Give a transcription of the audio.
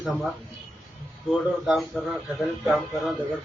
समाज रोडवर काम करणार, खदानीत काम करणार, दगड.